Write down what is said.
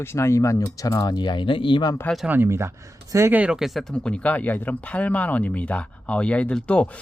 역시나 26,000원, 이 아이는 28,000원입니다. 3개 이렇게 세트 묶으니까 이 아이들은 80,000원입니다. 이 아이들도